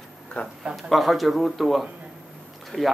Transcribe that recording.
ครับ ว่าเขาจะรู้ตัว ขยะ